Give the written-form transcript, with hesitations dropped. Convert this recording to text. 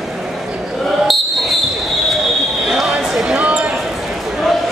Behind, stay behind.